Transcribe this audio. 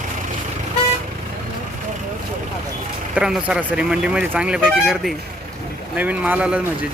मित्रांनो, सरासरी मंडीमध्ये चांगल्यापैकी गर्दी. नवीन मालाला म्हणजे.